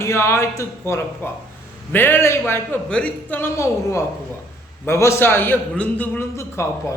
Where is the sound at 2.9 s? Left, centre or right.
Centre.